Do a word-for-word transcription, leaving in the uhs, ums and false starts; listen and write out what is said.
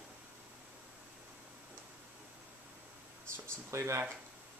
Start some playback.